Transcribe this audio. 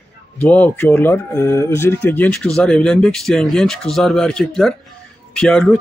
Dua okuyorlar. Özellikle genç kızlar, evlenmek isteyen genç kızlar ve erkekler Pierre.